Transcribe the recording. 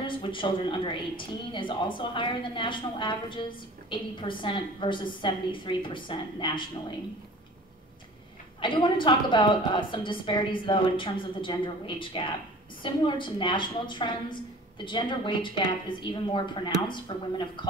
With children under 18 is also higher than national averages, 80% versus 73% nationally. I do want to talk about some disparities, though, in terms of the gender wage gap. Similar to national trends, the gender wage gap is even more pronounced for women of color.